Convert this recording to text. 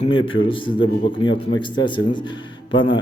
Yapıyoruz. Siz de bu bakımı yaptırmak isterseniz bana